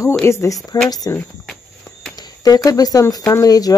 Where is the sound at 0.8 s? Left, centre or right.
Left.